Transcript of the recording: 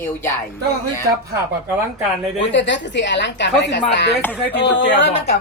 อวใหญ่ แต่ว่าเขาจับภาพแบบอลังการเลยเด้ โอ้ยแต่ถ้าคือสิอลังการ เขาสิมาเด้สิใส่ตีนตุ๊กแกบ่ มันกับ